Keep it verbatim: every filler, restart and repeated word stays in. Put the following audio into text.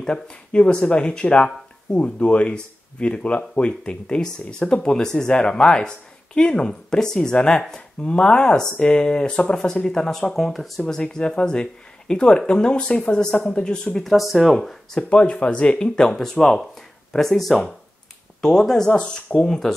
E você vai retirar o dois vírgula oitenta e seis. Eu estou pondo esse zero a mais, que não precisa, né? Mas é só para facilitar na sua conta, se você quiser fazer. Heitor, eu não sei fazer essa conta de subtração. Você pode fazer? Então, pessoal, presta atenção. Todas as contas